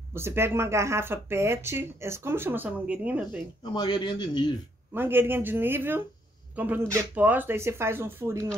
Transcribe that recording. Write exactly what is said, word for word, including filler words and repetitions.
Você pega uma garrafa P E T, como chama essa mangueirinha, meu bem? É uma mangueirinha de nível. Mangueirinha de nível, compra no depósito, aí você faz um furinho.